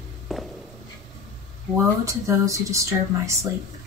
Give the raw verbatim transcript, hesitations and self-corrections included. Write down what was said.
Woe to those who disturb my sleep.